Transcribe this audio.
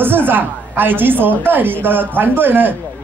市长以及所带领的团队呢。